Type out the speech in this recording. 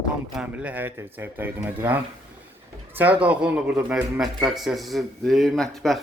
Tam təmirli həyət evi çəkib təqdim edirəm. İçəri daxil olanda burada mətbəx hissəsidir. Mətbəx.